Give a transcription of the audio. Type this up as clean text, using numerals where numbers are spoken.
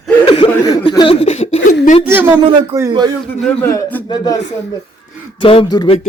Ne diyeyim amına koyayım? Bayıldı deme. Ne dersen de. Tamam dur bekle.